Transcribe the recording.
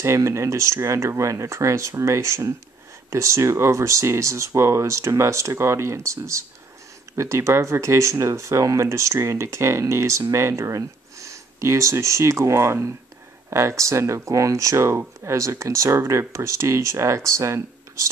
Entertainment industry underwent a transformation to suit overseas as well as domestic audiences. With the bifurcation of the film industry into Cantonese and Mandarin, the use of Xiguan accent of Guangzhou as a conservative prestige accent.